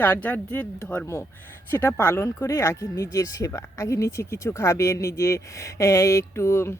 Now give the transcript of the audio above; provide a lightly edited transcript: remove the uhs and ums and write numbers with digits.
যার যার যে ধর্ম সেটা পালন করে আগে নিজের সেবা, আগে নিজে কিছু খাবেন, নিজে একটু।